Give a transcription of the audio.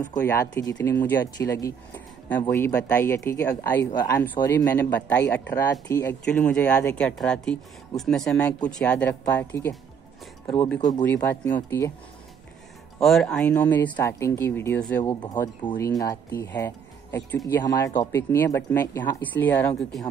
उसको याद थी, जितनी मुझे अच्छी लगी मैं वही बताई है, ठीक है। I am sorry, मैंने बताई 18 थी, एक्चुअली मुझे याद है कि 18 थी, उसमें से मैं कुछ याद रख पाया, ठीक है, पर वो भी कोई बुरी बात नहीं होती है। और I know मेरी स्टार्टिंग की वीडियोस है वो बहुत बोरिंग आती है, एक्चुअली ये हमारा टॉपिक नहीं है, बट मैं यहाँ इसलिए आ रहा हूँ क्योंकि हम।